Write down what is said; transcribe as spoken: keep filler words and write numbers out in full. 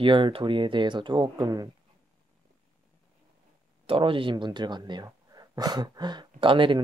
리얼 도리에 대해서 조금 떨어지신 분들 같네요. 까내리는.